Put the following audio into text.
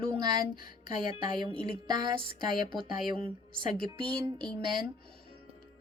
Tulungan, kaya tayong iligtas, kaya po tayong sagipin. Amen.